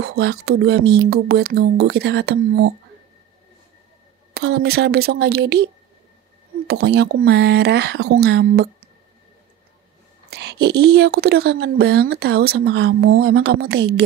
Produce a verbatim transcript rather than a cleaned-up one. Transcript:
Waktu dua minggu buat nunggu kita ketemu. Kalau misalnya besok nggak jadi, pokoknya aku marah, aku ngambek. Ya iya, aku tuh udah kangen banget tahu sama kamu. Emang kamu tega?